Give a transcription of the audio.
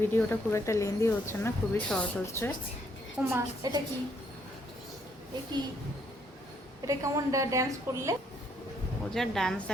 ভিডিওটা খুব একটা লেন্দি হচ্ছে না, খুবই শর্ট হচ্ছে। ওমা, এটা কি? এ কি? এটা কেমন ড্যান্স করলে? ও যা ডান্স।